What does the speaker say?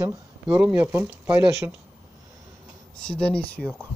Yorum yapın, paylaşın. Sizden iyisi yok.